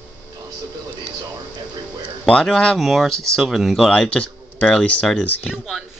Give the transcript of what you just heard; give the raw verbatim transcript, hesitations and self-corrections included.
Possibilities are everywhere. Why do I have more silver than gold? I just barely started this game.